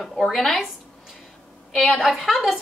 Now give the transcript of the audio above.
Organized. And I've had this